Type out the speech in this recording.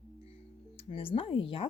Не знаю як.